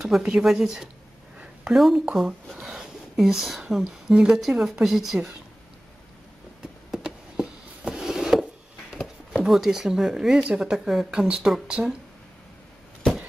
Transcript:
Чтобы переводить пленку из негатива в позитив. Вот, если мы видите, вот такая конструкция.